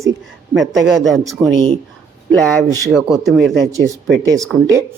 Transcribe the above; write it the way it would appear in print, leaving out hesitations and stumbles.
మెత్తగా దంచుకొని లావిష్గా కొత్తిమీర దంచేసి పెట్టేసుకుంటే.